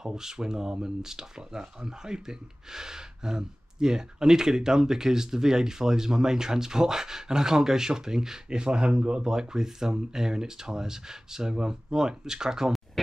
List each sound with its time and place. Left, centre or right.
0.0 s speech: centre